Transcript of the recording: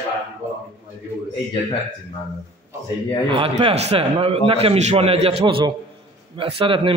Valamit majd jól össze. Egyet vettem már. Egy ilyen jó Hát persze, nekem is van egyet, hozok. Szeretném.